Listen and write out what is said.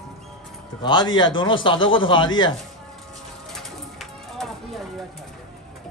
दिखा दिया, दोनों उस्तादों को दिखा दिया।